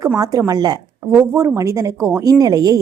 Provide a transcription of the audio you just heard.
மாத்திரமல்ல, ஒவ்வொரு மனிதனுக்கும் இந்நிலையே.